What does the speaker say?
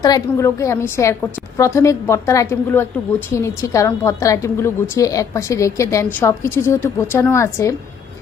আইটেমগুলোকে আমি শেয়ার করছি। প্রথমে ভর্তার আইটেমগুলো একটু গুছিয়ে নিচ্ছি, কারণ ভর্তার আইটেমগুলো গুছিয়ে এক পাশে রেখে দেন, সব কিছু যেহেতু গোছানো আছে।